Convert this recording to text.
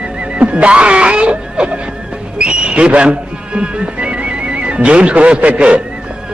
Stephen, James Cross തെക്ക്.